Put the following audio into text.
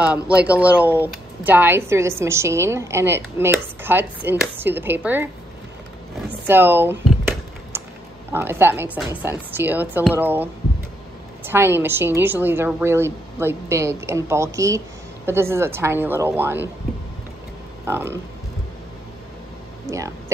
like a little die through this machine, and it makes cuts into the paper. So if that makes any sense to you, it's a little tiny machine. Usually they're really like big and bulky, but this is a tiny little one. Yeah.